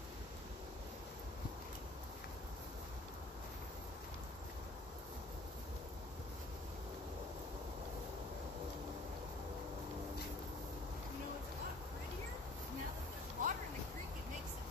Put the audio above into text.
You know, it's a lot prettier now that there's water in the creek. It makes it